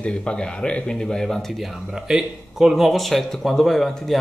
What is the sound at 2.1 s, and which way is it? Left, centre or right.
Speech, centre.